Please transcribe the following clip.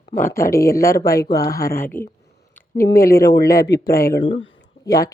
ಮಾತಾಡಿ ಎಲ್ಲರ ಬಾಯಿಗೂ ಆಹಾರ ಆಗಿ ನಿಮ್ಮ ಮೇಲಿರೋ ಒಳ್ಳೆಯ ಅಭಿಪ್ರಾಯಗಳನ್ನು ಯಾಕೆ.